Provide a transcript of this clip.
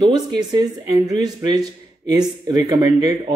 Those cases, Andrews bridge is recommended.